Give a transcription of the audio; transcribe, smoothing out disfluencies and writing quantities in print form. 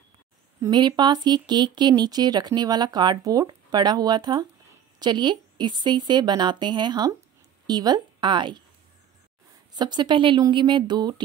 मेरे पास ये केक के नीचे रखने वाला कार्डबोर्ड पड़ा हुआ था, चलिए इससे इसे बनाते हैं हम ईवल आई। सबसे पहले लूँगी मैं 2।